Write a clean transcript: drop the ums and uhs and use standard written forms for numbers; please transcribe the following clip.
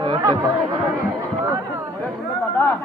দাদা।